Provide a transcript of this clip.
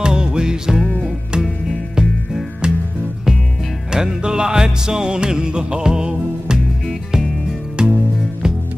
Always open and the lights on in the hall.